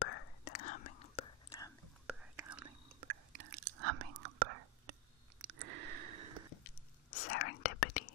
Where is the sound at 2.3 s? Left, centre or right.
Right.